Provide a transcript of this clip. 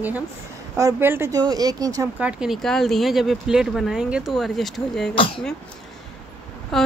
हम। और बेल्ट जो 1 इंच हम काट के निकाल दिए हैं, जब ये प्लेट बनाएंगे तो वो एडजस्ट हो जाएगा उसमें। और।